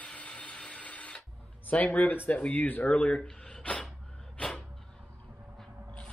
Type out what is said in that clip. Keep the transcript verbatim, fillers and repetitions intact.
Same rivets that we used earlier.